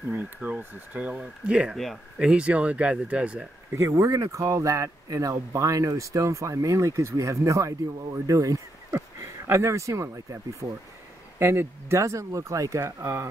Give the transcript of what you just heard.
You mean he curls his tail up? Yeah. Yeah. And he's the only guy that does that. Okay, we're going to call that an albino stonefly, mainly because we have no idea what we're doing. I've never seen one like that before. And it doesn't look like a...